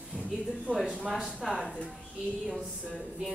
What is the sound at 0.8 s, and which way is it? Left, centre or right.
Speech, right.